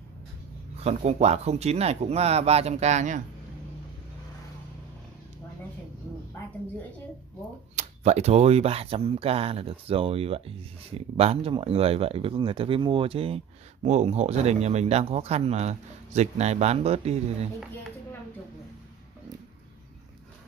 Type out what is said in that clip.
Còn con quả 09 này cũng 300k nhá. Quả này phải 350 chứ bố. Vậy thôi 300k là được rồi, vậy bán cho mọi người vậy với người ta mới mua chứ. Mua ủng hộ gia đình nhà mình đang khó khăn mà dịch này bán bớt đi thì. Bên kia chắc 50 rồi.